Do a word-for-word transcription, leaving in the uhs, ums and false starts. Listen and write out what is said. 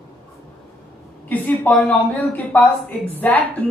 किसी पॉलिनोमियल के पास एग्जैक्ट।